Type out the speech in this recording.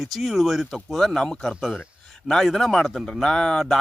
ಹೆಚ್ಚಿಗೆ ಇಳುವರಿ ತಕ್ಕೋದ ನಮ್ಮ ಕರ್ತವ್ಯ ರೀ. ನಾ ಇದನ್ನ ಮಾಡ್ತೇನೆ ರೀ. ನಾ.